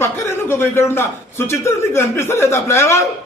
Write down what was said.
పక్కనే నువ్వు ఇక్కడ ఉన్న సుచిత్ర నీకు కనిపిస్తలేదా ఫ్లైఓవర్?